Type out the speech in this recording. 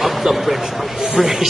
Of the fresh. Fresh.